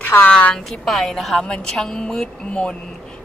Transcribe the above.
ทางที่ไปนะคะ มันช่างมืดมน